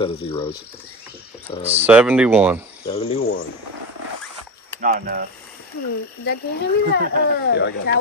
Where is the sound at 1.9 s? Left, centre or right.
Centre.